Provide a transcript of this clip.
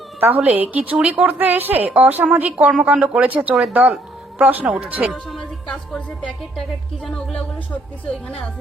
তাহলে কি চুরি করতে এসে অসামাজিক কর্মকাণ্ড করেছে চোরের দল, প্রশ্ন উঠছে। সামাজিক কাজ করছে, প্যাকেট ট্যাকেট কি যেন ওগুলো সবকিছু ওইখানে আছে।